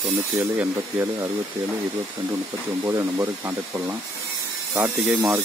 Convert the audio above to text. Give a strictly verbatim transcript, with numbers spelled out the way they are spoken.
தொண்ணூற்றி ஏழு எண்பத்தி ஏழு அறுபத்தி ஏழு இருபத்தி ரெண்டு முப்பத்தி ஒம்பது நம்பருக்கு கான்டாக்ட் பண்ணலாம். கார்த்திகை மார்க்.